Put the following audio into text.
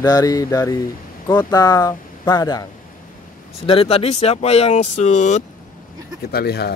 Dari Kota Padang. Sedari tadi siapa yang shoot? Kita lihat.